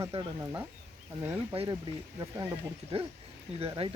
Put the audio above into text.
Method என்னென்னா, அந்த நெல் பயிரை இப்படி லெஃப்ட் ஹேண்டில் பிடிச்சிட்டு இதை ரைட்.